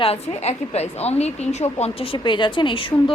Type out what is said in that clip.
আছে, একই price, only 350-এ পেয়ে যাচ্ছেন এই সুন্দর।